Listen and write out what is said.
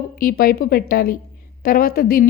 ఈ పైపు పెట్టాలి. తర్వాత దీన్ని.